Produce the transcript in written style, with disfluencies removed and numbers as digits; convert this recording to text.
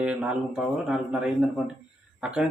4:15, 4:30 అయింది అనుకోండి. అక్కడి.